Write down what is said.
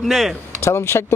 Now. Tell them check the